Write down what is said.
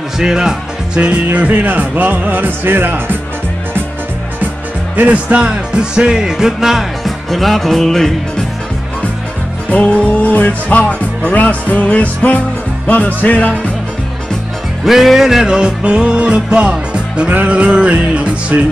Buonasera, signorina, buonasera. It is time to say goodnight to Napoli. Oh, it's hard for us to whisper, buonasera, with that old moon above the Mediterranean Sea.